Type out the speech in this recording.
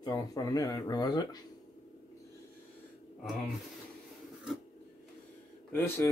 Fell in front of me and I didn't realize it. This